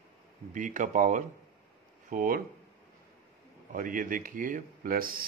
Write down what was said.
b का power 4 और ये देखिए प्लस।